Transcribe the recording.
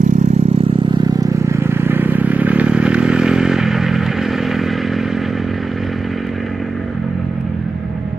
(no speech)